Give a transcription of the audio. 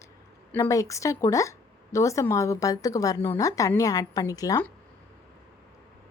நம்ம எக்ஸ்ட்ரா கூட தோசை மாவு பதத்துக்கு வரணுன்னா தண்ணி ஆட் பண்ணிக்கலாம்.